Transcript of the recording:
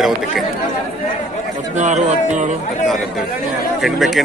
ಒಂದಕ್ಕೆ? 16, 17. 16, 17. ಹೆಣ್ಮೇಕೆ.